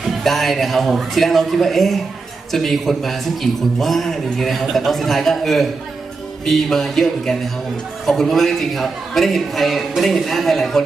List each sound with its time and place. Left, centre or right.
0.0 s a man's voice: centre